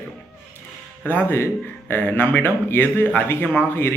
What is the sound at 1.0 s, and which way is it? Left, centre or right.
A man's voice, left.